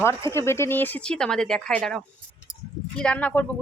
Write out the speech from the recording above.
ঘর থেকে বেটে নিয়ে এসেছি, তোমাদের দেখায়, দাঁড়াও কি রান্না করবো।